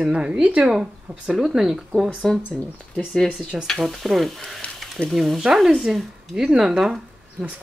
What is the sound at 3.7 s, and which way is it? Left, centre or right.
Stir, centre.